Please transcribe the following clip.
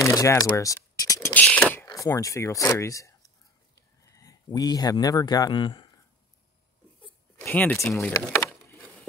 In the Jazwares 4-inch figural series, we have never gotten Panda Team Leader.